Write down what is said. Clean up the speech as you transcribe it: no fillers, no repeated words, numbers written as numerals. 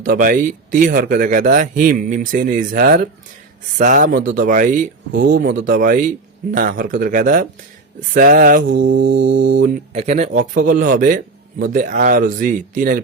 তবাই, তি হরকতের কায়দা, হিম মিম সেন ইজহার, সা মধ্য তবাই, হু মধ্য তবাই, না হরকতের কায়দা, সাহুন। এখানে ওয়াকফ করলে হবে মধ্যে আর জি তিন।